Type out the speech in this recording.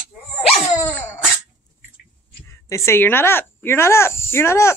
They say, you're not up, you're not up, you're not up.